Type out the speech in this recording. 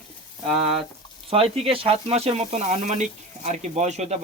6 থেকে 7 মাসের মতন আনুমানিক আর কি বয়স হতে।